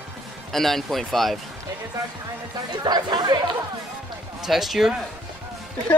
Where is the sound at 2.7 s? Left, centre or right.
Right.